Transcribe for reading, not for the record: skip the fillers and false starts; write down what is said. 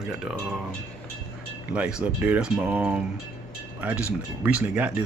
I got the lights up there. That's my I just recently got this.